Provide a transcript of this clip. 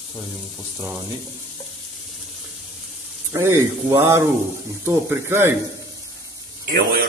Stavimo po strani. Ej, kuvaru, i to pri kraju. Evo.